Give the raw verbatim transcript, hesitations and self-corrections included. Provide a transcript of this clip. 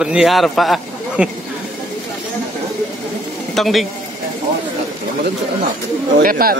Nyiar, Pak. Tong di. Cepat.